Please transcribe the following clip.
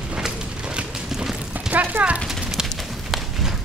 Trot, trot.